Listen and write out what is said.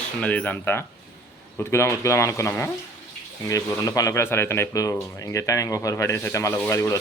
ఉన్నది ఇదంతా ఉతుకుదాం ఉతుకుదాం అనుకున్నాము. ఇంక ఇప్పుడు రెండు పనులు కూడా సరే అవుతున్నాయి. ఇప్పుడు ఇంకెట్లా ఇంకో 4-5 డేస్ అయితే మళ్ళీ ఉగాది కూడా.